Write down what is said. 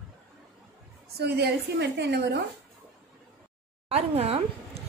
So இது LCM எடுத்தால் என்ன வரும் பாருங்க.